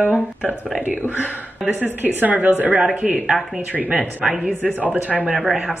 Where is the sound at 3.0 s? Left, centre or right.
Centre.